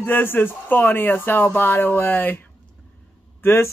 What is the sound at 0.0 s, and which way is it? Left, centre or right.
Speech, left.